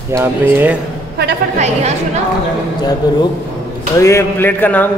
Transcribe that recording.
यहाँ पे ये फटाफट खाएगी। हाँ सुना, यहाँ पे रूप। और ये प्लेट का नाम?